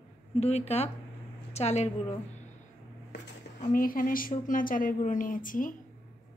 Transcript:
2 cup চালের গুঁড়ো। আমি এখানে শুকনা চালের গুঁড়ো নিয়েছি।